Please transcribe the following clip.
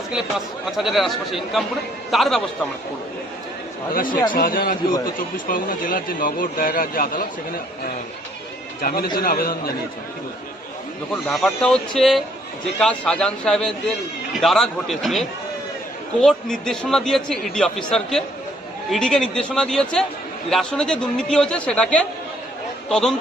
গেলে 5,000-এর আশপাশে ইনকাম করে তার ব্যবস্থা আমরা করব। দাদা, শেখ শাহজাহান আজকে উত্তর 24 পরগনা জেলার যে নগর দায়রা যে আদালত, সেখানে জামিনের জন্য আবেদন জানিয়েছেন, কি বলছেন? দেখুন, ব্যাপারটা হচ্ছে যে কাজ শাহজাহান সাহেবদের দ্বারা ঘটেছে, কোর্ট নির্দেশনা দিয়েছে ইডি অফিসারকে, ইডিকে নির্দেশনা দিয়েছে রেশনে যে দুর্নীতি হয়েছে সেটাকে তদন্ত।